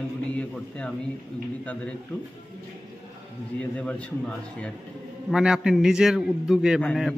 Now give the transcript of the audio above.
ওইগুলি ইয়ে করতে আমি ওইগুলি তাদের একটু বুঝিয়ে দেওয়ার জন্য আসি আর কি। মানে আপনি নিজের উদ্যোগে মানে।